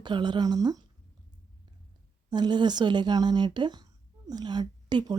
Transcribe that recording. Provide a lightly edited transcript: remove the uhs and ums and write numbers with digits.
കളറാണെന്ന്. നല്ല രസമല്ലേ കാണാനായിട്ട്? നല്ല അടിപൊളി.